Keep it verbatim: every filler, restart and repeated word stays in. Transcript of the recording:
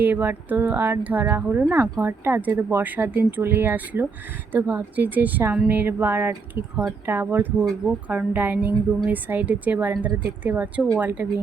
এবার তো আর ধরা হলো না ঘরটা, যেহেতু বর্ষার দিন চলেই আসলো, তো ভাবছি যে সামনের বার আর কি ঘরটা আবার ধরবো, কারণ ডাইনিং রুমের সাইডে যে বারান্দাটা দেখতে পাচ্ছ ওয়ালটা ভেঙে।